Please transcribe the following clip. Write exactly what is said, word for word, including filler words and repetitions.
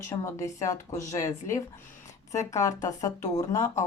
Бачимо десятку жезлів. Це карта Сатурна, а